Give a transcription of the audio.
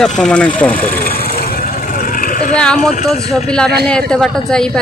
ଆପଣମାନେ କ'ଣ କରିବେ? ତେବେ ଆମର ତ ଝିଅ ପିଲାମାନେ ଏତେ ବାଟ ଯାଇ।